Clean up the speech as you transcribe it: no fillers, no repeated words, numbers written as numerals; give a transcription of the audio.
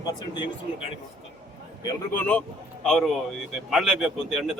Percent ಹೆಂಗಸರು ಗಾಡಿ ಓಡಿಸ್ತಾರೆ. ಎಲ್ರಿಗೂ ಅವರು ಇದು ಮಾಡಲೇಬೇಕು ಅಂತ ಎರಡನೇ.